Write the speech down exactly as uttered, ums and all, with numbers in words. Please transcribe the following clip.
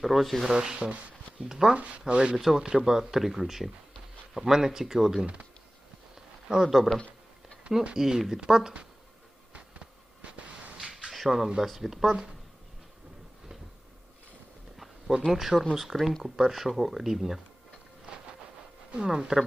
Розіграш два, але для цього треба три ключі. А в мене тільки один. Але добре. Ну і відпад. Що нам дасть відпад? Одну чорну скриньку першого рівня. Нам треба.